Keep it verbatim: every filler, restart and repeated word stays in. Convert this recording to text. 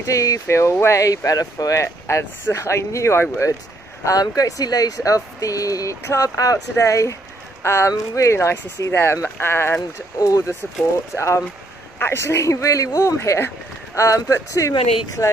Do feel way better for it, as I knew I would. Um, great to see loads of the club out today. Um, really nice to see them and all the support. Um, actually really warm here, um, but too many clothes.